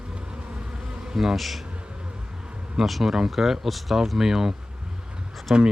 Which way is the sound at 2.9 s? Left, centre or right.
Centre.